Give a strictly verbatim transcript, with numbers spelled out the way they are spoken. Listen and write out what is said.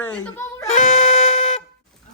Get the bubble wrap.